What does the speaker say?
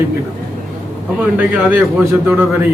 அப்போ இன்றைக்கு அதே கோஷத்தோட வேற.